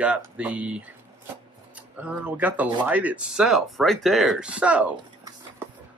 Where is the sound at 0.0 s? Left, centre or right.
Centre.